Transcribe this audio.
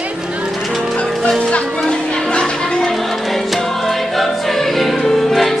Joy comes to you.